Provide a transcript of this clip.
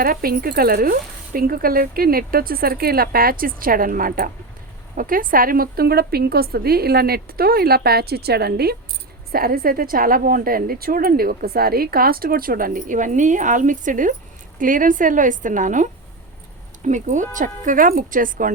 Pink colour, pink కలర్కి net వచ్చేసరికి ఇలా ప్యాచ్ ఇచ్చాడనమాట. ఓకే, శారీ మొత్తం కూడా పింక్ వస్తుంది. ఇలా నెట్తో ఇలా ప్యాచ్ ఇచ్చాడండి. శారీస్ అయితే చాలా బాగుంటాయండి. చూడండి ఒకసారి, కాస్ట్ కూడా చూడండి. ఇవన్నీ all mixed clearance సేల్లో ఇస్తున్నాను మీకు. చక్కగా బుక్ చేసుకోండి.